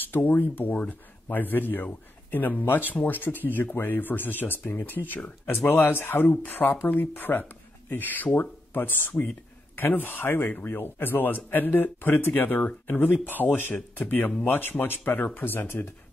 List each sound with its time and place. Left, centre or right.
0.0 s a man's voice: left